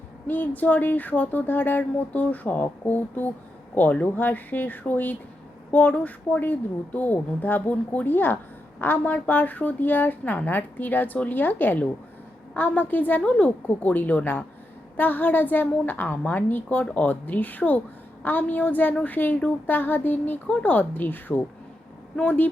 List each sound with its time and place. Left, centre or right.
0.3 s a woman's voice: left
22.1 s speech: centre